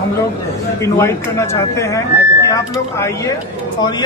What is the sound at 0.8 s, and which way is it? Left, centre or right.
Speech, centre.